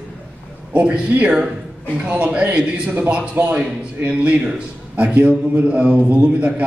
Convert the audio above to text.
Over here, in column A, these are the box volumes in liters. Aqui é o volume da caixa.